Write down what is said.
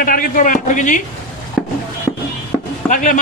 Target করবেন 18 KG লাগলে।